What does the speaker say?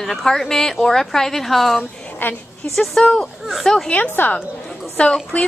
An apartment or a private home, and he's just so, so handsome. So please.